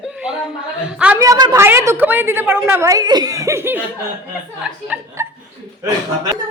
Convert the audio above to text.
আমি আবার ভাইয়ের দুঃখ পাইয়ে দিতে পারবো না ভাই। এই।